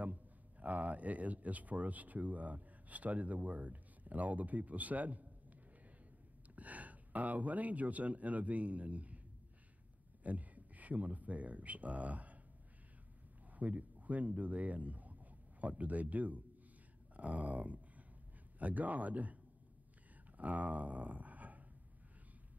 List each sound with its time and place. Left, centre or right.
0.0 s speech: right
6.5 s speech: right
10.2 s speech: right
13.5 s speech: right
17.2 s a sound: right
18.6 s a man's voice: right
20.3 s a sound: right